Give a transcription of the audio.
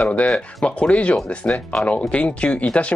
ので、これ以上ですね、言及いたし